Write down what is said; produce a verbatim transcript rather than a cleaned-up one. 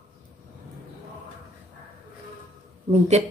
Mình tiếp.